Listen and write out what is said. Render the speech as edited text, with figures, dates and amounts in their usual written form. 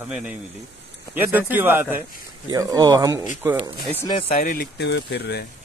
हमें नहीं मिली, ये दुख की बात है। ओ हम इसलिए शायरी लिखते हुए फिर रहे हैं।